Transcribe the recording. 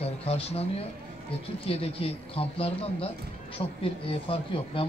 Karşılanıyor ve Türkiye'deki kamplardan da çok bir farkı yok. Ben